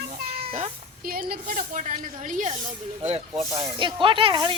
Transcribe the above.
तो? એને તો કોટા કોટા, એને તો હળિયા લોબે લોબે. અરે કોટા. એ કોટા હળી.